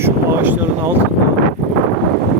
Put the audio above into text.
Şu ağaçların altında.